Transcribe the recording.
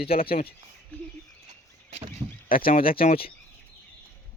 চল, এক চামচ, এক চামচ, এক চামচ।